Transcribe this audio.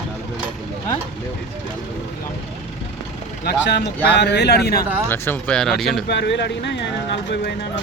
ఆ? 1,36,000 అడిగిన. 1,36,000 అడిగిండు. 1,36,000 అడిగినా ఆయన 40 పైన.